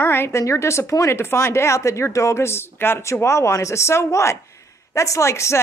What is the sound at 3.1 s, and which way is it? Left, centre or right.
Speech, left.